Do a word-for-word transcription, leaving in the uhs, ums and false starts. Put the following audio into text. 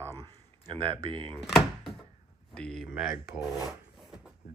Um, and that being the Magpul.